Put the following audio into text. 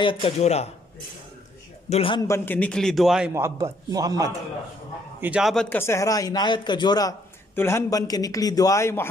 का जोड़ा, दुल्हन बन के निकली दुआए मोहब्बत मोहम्मद। इजाबत का सहरा इनायत का जोड़ा, दुल्हन बन के निकली दुआए।